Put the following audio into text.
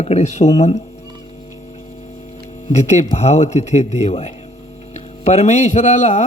कडे सोमन, जिथे भाव तिथे देव आहे. परमेश्वराला.